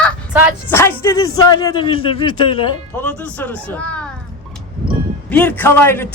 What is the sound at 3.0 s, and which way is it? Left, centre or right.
Speech, centre.